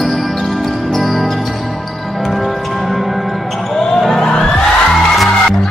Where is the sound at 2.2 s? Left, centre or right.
Centre.